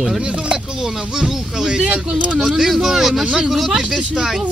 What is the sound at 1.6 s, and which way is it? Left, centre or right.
Speech, right.